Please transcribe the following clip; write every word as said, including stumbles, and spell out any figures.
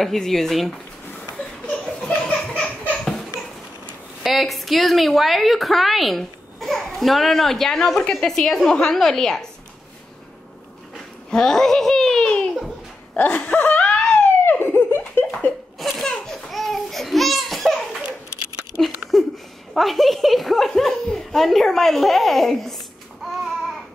He's using. Excuse me, why are you crying? No, no, no, ya no, porque te sigues mojando, Elías. Why are you going under my legs?